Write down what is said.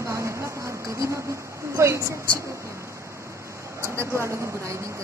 गाँव निकला, हर गली में भी से अच्छी कोई। छतरपुर वालों की बुराई नहीं।